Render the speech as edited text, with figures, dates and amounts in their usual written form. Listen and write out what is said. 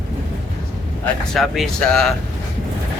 At sabi sa